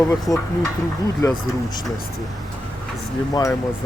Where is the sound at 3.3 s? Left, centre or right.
Centre.